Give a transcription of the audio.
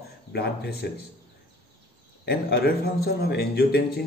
blood vessels. And other function of angiotensin.